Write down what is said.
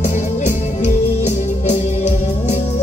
Al infierno.